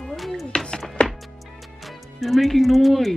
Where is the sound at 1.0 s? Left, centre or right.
Left.